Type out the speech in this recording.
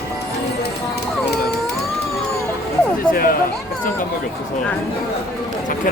사실 제가 패션 감각이 없어서 자켓.